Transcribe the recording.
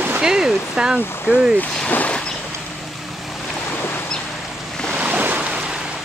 Good, sounds good.